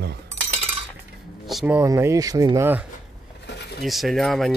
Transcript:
Smo naišli na iseljavanje.